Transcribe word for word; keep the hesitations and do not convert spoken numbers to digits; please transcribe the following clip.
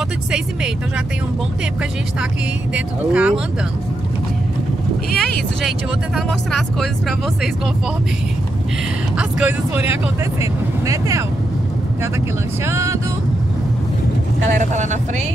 Volta de seis e meia, então já tem um bom tempo que a gente tá aqui dentro do carro andando. E é isso, gente. Eu vou tentar mostrar as coisas pra vocês conforme as coisas forem acontecendo. Né, Theo? Theo tá aqui lanchando. A galera tá lá na frente.